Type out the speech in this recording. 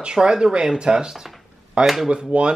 Try the RAM test, either with one